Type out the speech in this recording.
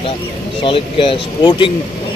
Solid sporting.